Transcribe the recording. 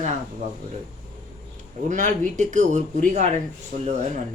நாங்கள் இப்போ பார்க்க போகிறோம். ஒரு நாள் வீட்டுக்கு ஒரு குறிகாரன் சொல்லுவன் வந்தான்.